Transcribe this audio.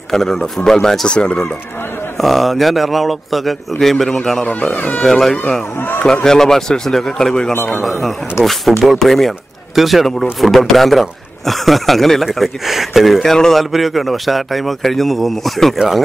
കണ്ടിട്ടുണ്ടോ? Football matches കണ്ടിട്ടുണ്ടോ? ഞാൻ എറണാകുളത്തൊക്കെ ഗെയിം വരുമ്പോൾ കാണാറുണ്ട്. കേരള ബ്ലാസ്റ്റേഴ്സിന്റെ ഒക്കെ കളി പോയി കാണാറുണ്ട്. അപ്പോൾ ഫുട്ബോൾ പ്രേമിയാണ്? തീർച്ചയായിട്ടും ഫുട്ബോൾ ഭ്രാന്തനാണോ? അങ്ങനെയല്ല, കളിക്കാനുള്ള താല്പര്യമൊക്കെ ഉണ്ട്. പക്ഷേ ആ ടൈമൊക്കെ കഴിഞ്ഞെന്ന് തോന്നുന്നു.